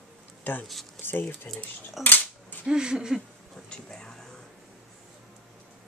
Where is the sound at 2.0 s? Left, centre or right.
Left.